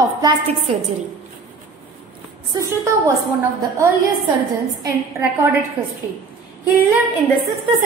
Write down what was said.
Of plastic surgery. Sushruta was one of the earliest surgeons in recorded history. He lived in the 6th